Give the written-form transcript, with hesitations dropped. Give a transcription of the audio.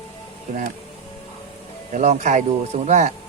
ดูนะครับ เดี๋ยวลองคลายดู สมมติว่า